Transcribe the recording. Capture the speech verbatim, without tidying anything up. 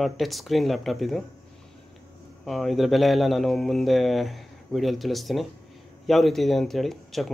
Touch screen laptop ಇದು. ಇದರ ಬೆಲೆ ಎಲ್ಲ ನಾನು ಮುಂದೆ ವೀಡಿಯೋಲಿ ತಿಳಿಸ್ತೀನಿ. ಯಾವ ರೀತಿ ಇದೆ ಅಂತೇಳಿ ಚೆಕ್.